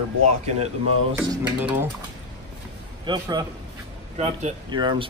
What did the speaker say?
They're blocking it the most in the middle. GoPro. Dropped it. Your arm's